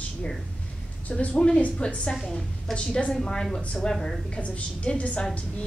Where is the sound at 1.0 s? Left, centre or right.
Left.